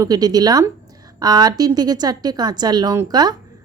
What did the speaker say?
কেটে দিলাম, আর 3 থেকে 4টে কাঁচা লঙ্কা।